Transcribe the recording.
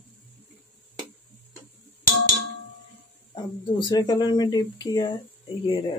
अब दूसरे कलर में डिप किया है, ये रेड।